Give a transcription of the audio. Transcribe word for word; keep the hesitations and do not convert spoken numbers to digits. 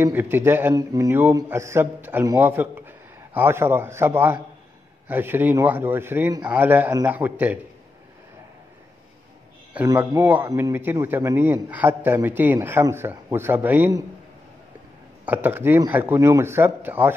ابتداء من يوم السبت الموافق عشرة سبعة عشرين واحد وعشرين على النحو التالي: المجموع من مئتين وثمانين حتى مئتين وخمسة وسبعين، التقديم هيكون يوم السبت.